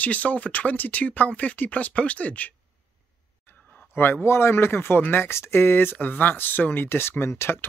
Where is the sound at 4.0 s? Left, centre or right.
Left.